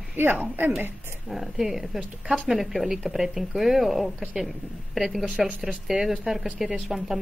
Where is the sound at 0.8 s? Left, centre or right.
Right.